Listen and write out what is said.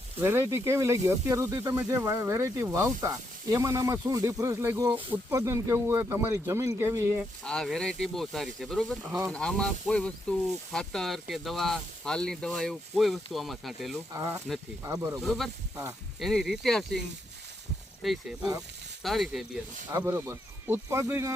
Variety કેવી લાગી? અત્યાર સુધી તમે જે વેરાયટી વાવતા એમાં ને આમાં શું ડિફરન્સ લાગ્યો? ઉત્પાદન કેવું હોય? તમારી જમીન કેવી છે? આ વેરાયટી બહુ સારી છે, બરોબર. અને આમાં કોઈ વસ્તુ ખાતર કે દવા, ફાલની દવા એવું કોઈ વસ્તુ આમાં છાંટેલું નથી. હા, બરોબર. બરોબર. એની રીતે આ સિંગ થઈ છે, બહુ સારી છે બિયારણ. હા, બરોબર. ઉત્પાદન.